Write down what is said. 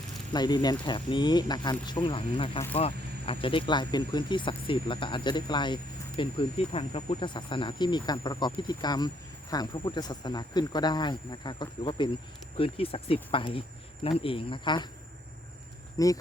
ในดินแดนแถบนี้นะคะช่วงหลังนะคะก็อาจจะได้กลายเป็นพื้นที่ศักดิ์สิทธิ์แล้วก็อาจจะได้กลายเป็นพื้นที่ทางพระพุทธศาสนาที่มีการประกอบพิธีกรรมทางพระพุทธศาสนาขึ้นก็ได้นะคะ ก็ถือว่าเป็นพื้นที่ศักดิ์สิทธิ์ไปนั่นเองนะคะ นี่